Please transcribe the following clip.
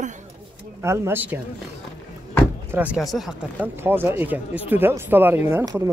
Almashgan. Kraskasi haqiqatdan toza ekan. Ustida ustalaring bilan.